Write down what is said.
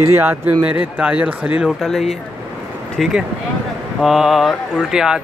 सीधे हाथ में मेरे ताज अल खलील होटल है ये, ठीक है। और उल्टे हाथ।